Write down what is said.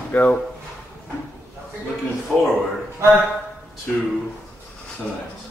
Go. Looking forward to tonight.